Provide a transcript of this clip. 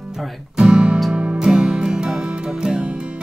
All right. 1, 2, down, down, up, up, down.